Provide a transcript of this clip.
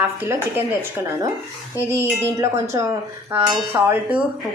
Half kilo chicken తెచ్చుకున్నాను. ఇది దీంట్లో కొంచెం సాల్ట్,